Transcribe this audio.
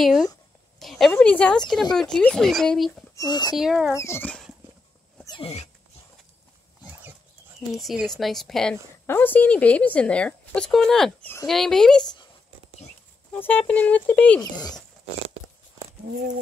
Cute. Everybody's asking about you, sweet baby. You see her. You see this nice pen. I don't see any babies in there. What's going on? You got any babies? What's happening with the babies?